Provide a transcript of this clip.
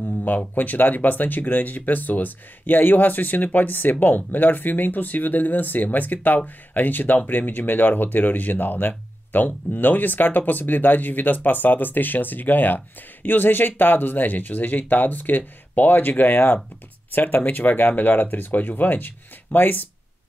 Uma quantidade bastante grande de pessoas. E aí o raciocínio pode ser, bom, melhor filme é impossível dele vencer, mas que tal a gente dar um prêmio de melhor roteiro original, né? Então, não descarto a possibilidade de Vidas Passadas ter chance de ganhar. E os rejeitados, né, gente? Os rejeitados que pode ganhar, certamente vai ganhar melhor atriz coadjuvante, mas